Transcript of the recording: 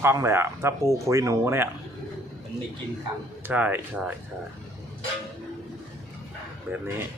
กล้องเลยอ่ะถ้าปูคุยหนูเนี่ย มันไม่กินขัง ใช่ใช่ใช่แบบนี้